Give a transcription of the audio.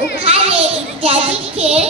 उखाणे इत्यादी खेळ.